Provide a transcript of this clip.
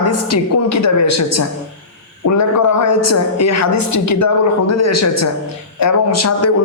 হাদিসটি কোন কিতাবে এসেছে? উল্লেখ করা হয়েছে এই হাদিসটি কিতাবুল হুদুদে এসেছে এবং সাথে।